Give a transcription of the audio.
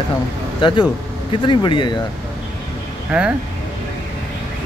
चाचू कितनी बड़ी है यार, हैं?